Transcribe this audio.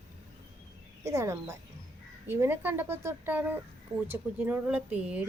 ഇതാണ് അമ്പാൻ. ഇവനെ കണ്ടപ്പോൾ തൊട്ടാണ് പൂച്ചക്കുഞ്ഞിനോടുള്ള പേടി.